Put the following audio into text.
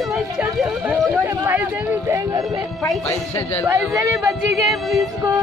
पैसे भी थे घर में, पैसे भी बच गए इसको।